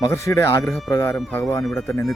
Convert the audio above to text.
മഹർഷിയുടെ ആഗ്രഹപ്രകാരം ഭഗവാൻ ഇവിടെ തന്നെ.